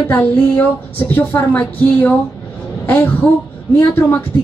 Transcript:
Μεταλλείο, σε ποιο φαρμακείο. Έχω μία τρομακτική.